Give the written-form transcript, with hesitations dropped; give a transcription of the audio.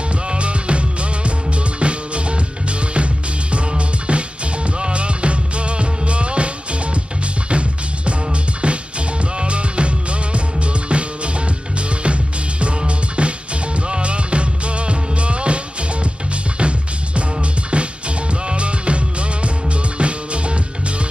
(no speech)